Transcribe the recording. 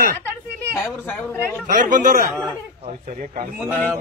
ಸಾಹೇಬ್ರು ಬಂದವ್ರ.